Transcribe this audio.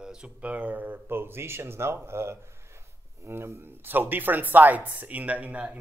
Superpositions, no? So different sites in